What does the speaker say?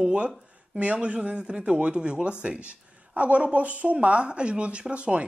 Menos 238,6. Agora eu posso somar as duas expressões.